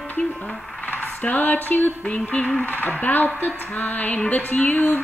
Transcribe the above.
You up, start you thinking about the time that you've.